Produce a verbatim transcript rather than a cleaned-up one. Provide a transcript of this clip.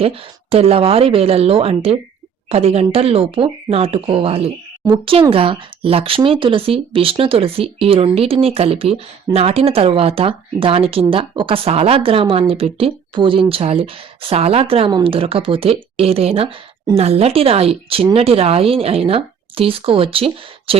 తెల్లవారి వేళల్లో అంటే పది గంటల్లోపు నాటుకోవాలి. ముఖ్యంగా లక్ష్మీ తులసి, విష్ణు తులసి ఈ రెండింటిని కలిపి నాటిన తరువాత దాని కింద ఒక సాలాగ్రామాన్ని పెట్టి పూజించాలి. సాలాగ్రామం దొరకపోతే ఏదైనా నల్లటి రాయి, చిన్నటి రాయి అయినా తీసుకువచ్చి.